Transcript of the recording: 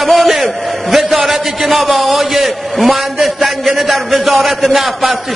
زمان وزارت جناب آقای مهندس زنگنه در وزارت نفت بسته.